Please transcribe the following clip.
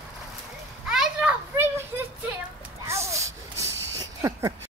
Ezra, bring me the damn towel.